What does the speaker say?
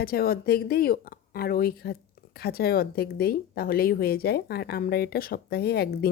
খাঁচায় অর্ধেক দিই আর ওই খাঁচায় অর্ধেক দেই, তাহলেই হয়ে যায়। আর আমরা এটা সপ্তাহে একদিন।